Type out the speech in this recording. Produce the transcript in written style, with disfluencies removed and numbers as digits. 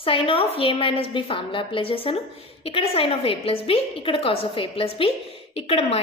Sine of A minus B formula apply చేశాను. ఇక్కడ sine of A plus B, ఇక్కడ cos of A plus B, ఇక్కడ.